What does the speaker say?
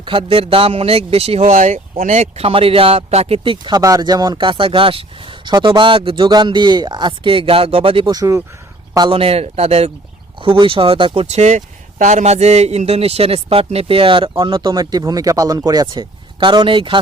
খাদ্যের দাম অনেক বেশি হওয়ায় অনেক খামারিরা প্রাকৃতিক খাবার যেমন কাঁচা ঘাস শতভাগ যোগান দিয়ে আজকে গবাদি পশু পালনের তাদের খুবই সহায়তা করছে। তার মাঝে ইন্দোনেশিয়ান স্পার্ট নেপিয়ার অন্যতম একটি ভূমিকা পালন করে আছে। কারণ এই ঘাস।